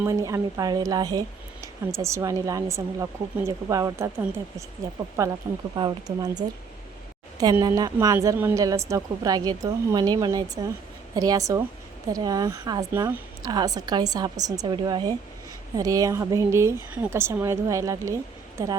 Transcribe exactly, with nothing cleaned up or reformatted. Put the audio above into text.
मणी आम्ही पाळलेला आहे. आमच्या शिवानीला आणि समूला खूप म्हणजे खूप आवडतात आणि त्यापेक्षा तिच्या पप्पाला पण खूप आवडतो मांजर. त्यांना ना मांजर म्हणलेला सुद्धा खूप राग येतो, मणी म्हणायचं तरी असो. तर आज ना हा सकाळी सहापासूनचा व्हिडिओ आहे. अरे हा भेंडी कशामुळे धुवायला लागली तर.